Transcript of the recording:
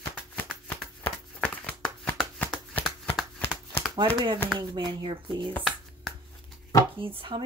Why do we have the Hanged Man here, please? Can you tell me